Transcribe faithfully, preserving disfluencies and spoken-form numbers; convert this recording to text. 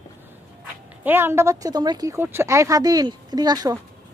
এই আন্ডা বাচ্চা, তোমরা কি করছো? এই ফাদিল, এদিকে আসো।